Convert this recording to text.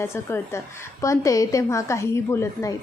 कळतं, पण ते तेव्हा काहीही बोलत नाहीत.